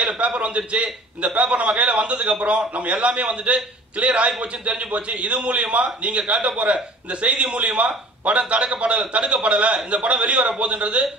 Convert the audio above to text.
கையில பேப்பர் வந்துருச்சு. இந்த பேப்பர் நம்ம கையில வந்ததுக்கு அப்புறம் நம்ம எல்லாமே வந்துட்டு கிளியர் ஆகி போச்சுன்னு தெரிஞ்சு போச்சு. இது மூலியமா நீங்க காட்ட போற இந்த செய்தி மூலியமா படம் தடுக்கப்படல, இந்த படம் வெளிவர போகுதுன்றது.